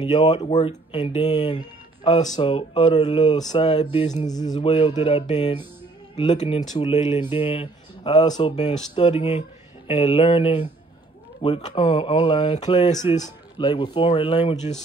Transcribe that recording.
Yard work, and then also other little side businesses as well that I've been looking into lately. And then I also been studying and learning with online classes, like with foreign languages.